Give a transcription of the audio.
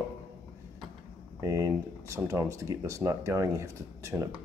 And sometimes to get this nut going you have to turn it